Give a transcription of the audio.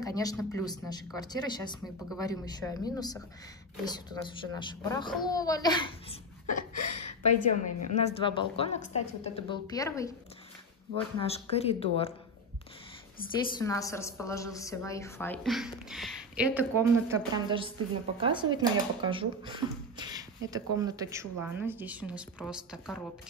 Конечно, плюс нашей квартиры. Сейчас мы поговорим еще о минусах. Здесь вот у нас уже наше барахло валяется. Пойдем, Эми. У нас два балкона, кстати. Вот это был первый. Вот наш коридор. Здесь у нас расположился Wi-Fi. Эта комната, прям даже стыдно показывать, но я покажу. Это комната чулана. Здесь у нас просто коробки.